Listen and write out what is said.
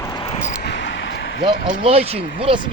Ya Allah için burası.